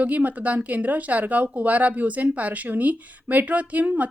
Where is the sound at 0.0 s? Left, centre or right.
Right.